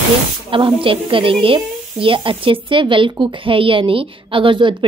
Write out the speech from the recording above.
अब हम चेक करेंगे ये अच्छे से वेल कुक है या नहीं। अगर ज़रूरत।